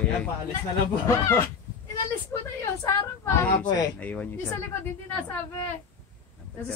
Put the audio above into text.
Yan, paalis na lang po. Inalis ko na yun sa harap ah. Ah, po eh. Yung Naiwan niyo siya. sa likod, hindi nasabi. Dapat.